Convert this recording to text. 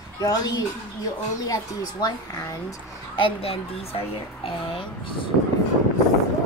You only have to use one hand, and then these are your eggs.